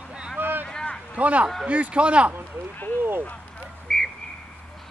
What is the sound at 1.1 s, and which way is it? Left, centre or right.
A man's voice, right.